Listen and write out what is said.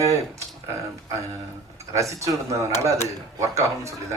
ரசிச்சு இருந்ததுனால அது ஒர்க் ஆகும்னு சொல்லி தான்.